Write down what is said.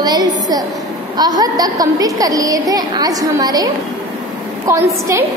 Vowels अह तक complete कर लिए थे। आज हमारे कॉन्स्टेंट।